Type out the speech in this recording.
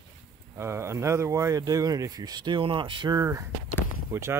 Another way of doing it, if you're still not sure, which I